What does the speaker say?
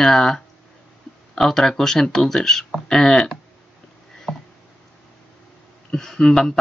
A otra cosa, entonces van.